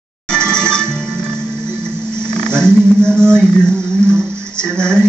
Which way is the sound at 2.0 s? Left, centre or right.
Centre.